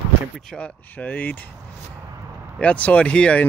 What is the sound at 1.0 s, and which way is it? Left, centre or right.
Speech, left.